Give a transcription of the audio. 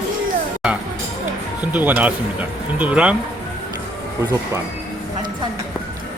아, 순두부가 나왔습니다. 순두부랑 돌솥밥. 반찬.